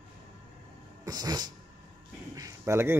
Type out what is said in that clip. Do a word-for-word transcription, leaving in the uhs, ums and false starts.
Peleknya.